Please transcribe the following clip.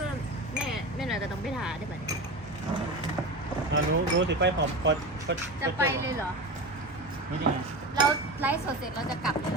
แม่หน่อยก็ต้องไปถ่าได้ป่ะเนี่ย หนูสิไปพอ จะไปเลยเหรอ นี่ยังไง เราไลฟ์สดเสร็จเราจะกลับเลยเหรอ?